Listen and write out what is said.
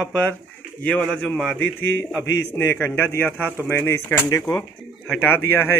पर ये वाला जो मादी थी अभी इसने एक अंडा दिया था, तो मैंने इसके अंडे को हटा दिया है।